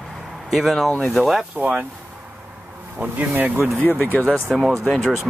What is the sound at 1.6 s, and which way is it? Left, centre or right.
Speech, right.